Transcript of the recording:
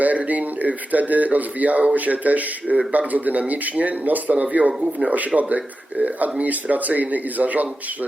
Berlin wtedy rozwijało się też bardzo dynamicznie, no stanowiło główny ośrodek administracyjny i zarządczy.